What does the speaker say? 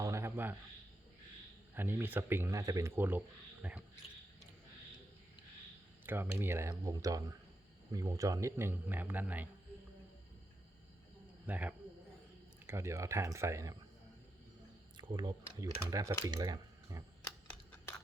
นะครับว่า อันนี้มีสปริงน่าจะเป็นขั้วลบนะครับ ก็ไม่มีอะไรครับวงจร มีวงจรนิดนึงนะครับด้านใน นะครับ ก็เดี๋ยวเอาถ่านใส่นะครับ ขั้วลบอยู่ทางด้านสปริงแล้วกันนะครับ